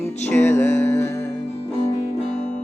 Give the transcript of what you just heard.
Ciele.